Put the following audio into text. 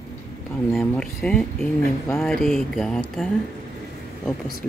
Πανέμορφη, είναι βαριεγάτα, όπως.